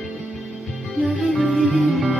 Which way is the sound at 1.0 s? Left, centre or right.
Centre.